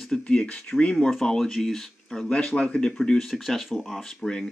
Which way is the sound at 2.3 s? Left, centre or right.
Left.